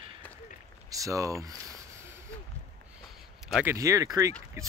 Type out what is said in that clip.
So I could hear the creek. It's